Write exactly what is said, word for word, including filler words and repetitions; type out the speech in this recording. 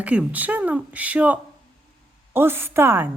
Таким чином, що останній.